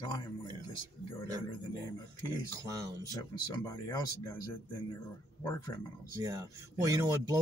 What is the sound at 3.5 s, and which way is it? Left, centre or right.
Speech, centre.